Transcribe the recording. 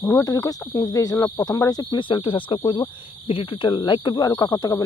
সৰু এটা ৰিকুৱেষ্ট, আপুনি যদি এই চেনেলত প্ৰথমবাৰ আহিছে, প্লিজ চেনেলটো ছাবস্ক্ৰাইব কৰি দিব, ভিডিঅ'টো এটা লাইক কৰিব আৰু কাষত থকা।